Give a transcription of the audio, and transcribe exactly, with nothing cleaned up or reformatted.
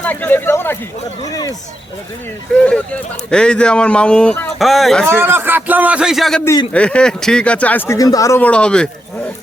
এই যে আমার মামু আজকে কাতলা মাছ হয়েছে আগের দিন। এ, ঠিক আছে, আজকে কিন্তু আরো বড় হবে।